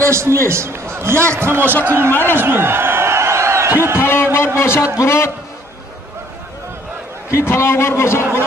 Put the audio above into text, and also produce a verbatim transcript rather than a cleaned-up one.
Нест. Як тамошо кунем, майлаш ми? Ки таловар бошад, бурод, ки таловар бошад, бурод.